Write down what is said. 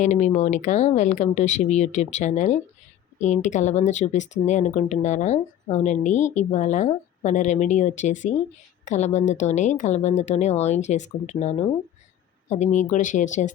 నేను మీ Mounika. Welcome to Shiv YouTube channel. ఏంటి కలబంద చూపిస్తుంది అనుకుంటున్నారా? అవునండి, ఇవాళ మన రెమెడీ వచ్చేసి కలబందతోనే ఆయిల్ చేసుకుంటున్నాను. అది మీకు కూడా షేర్ చేస్తాను.